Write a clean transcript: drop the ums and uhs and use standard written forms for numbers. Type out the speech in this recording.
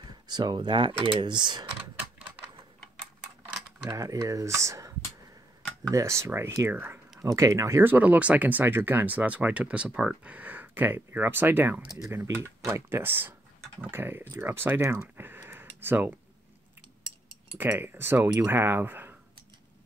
So that is this right here. Okay, now here's what it looks like inside your gun. So that's why I took this apart. Okay, you're upside down. You're going to be like this. Okay, you're upside down. So, okay, so you have